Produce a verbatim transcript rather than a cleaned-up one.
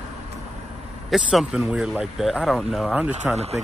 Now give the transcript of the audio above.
It's something weird like that. I don't know. I'm just trying to think.